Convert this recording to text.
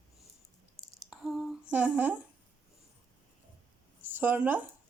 Aa, Hı hı. Sonra?